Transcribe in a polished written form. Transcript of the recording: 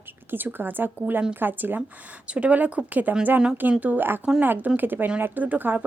কিছু কাঁচা কুল আমি খাচ্ছিলাম। ছোটোবেলায় খুব খেতাম জানো, কিন্তু এখন না একদম খেতে পারি না, মানে একটা দুটো খাওয়ার পর।